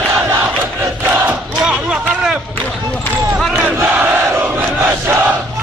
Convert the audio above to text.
روح روح قرب قرب.